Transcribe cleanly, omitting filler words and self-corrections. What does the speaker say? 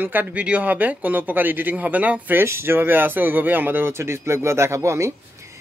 Uncut video হবে, কোনো প্রকার এডিটিং হবে না, ফ্রেশ যেভাবে আছে ওইভাবে আমাদের হচ্ছে ডিসপ্লেগুলো দেখাবো আমি।